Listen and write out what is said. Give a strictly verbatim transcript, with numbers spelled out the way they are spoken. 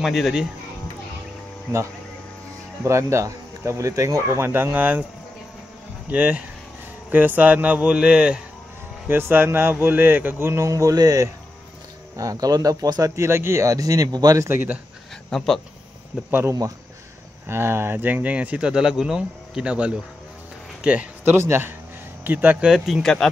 Mandi tadi. Nah, beranda. Kita boleh tengok pemandangan. Okey. Ke sana boleh. Ke sana boleh, ke gunung boleh. Ha, kalau tak puas hati lagi, ha, di sini berbaris lagi kita. Nampak depan rumah. Ha, jeng-jeng yang situ adalah Gunung Kinabalu. Okey, seterusnya kita ke tingkat atas.